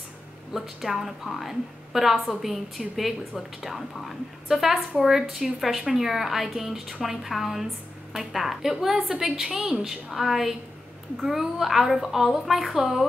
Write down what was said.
Looked down upon, but also being too big was looked down upon. So fast forward to freshman year, I gained 20 pounds like that. It was a big change. I grew out of all of my clothes.